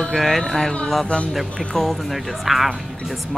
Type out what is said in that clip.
Good, and I love them. They're pickled and they're just, you can just